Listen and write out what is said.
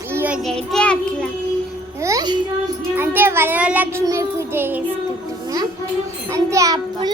ఈరోజు అయితే అట్లా అంటే వరలక్ష్మి పూజ చేసుకుంటున్నా. అంటే అప్పుడు.